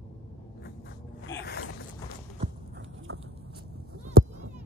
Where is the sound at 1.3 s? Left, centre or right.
Centre.